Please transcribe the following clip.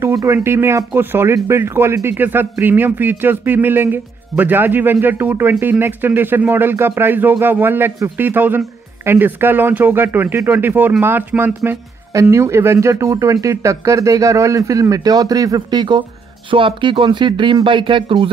220 में आपको solid build quality के साथ प्रीमियम फीचर्स भी मिलेंगे। Bajaj Avenger 220 next generation model का प्राइस होगा 1,50,000 एंड इसका लॉन्च होगा 2024 मार्च मंथ में। And new Avenger 220 टक्कर देगा रॉयल एनफील्ड मिटियोर 350 को। सो आपकी कौन सी ड्रीम बाइक है क्रूजर?